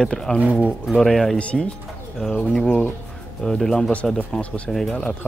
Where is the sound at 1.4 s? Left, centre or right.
Left.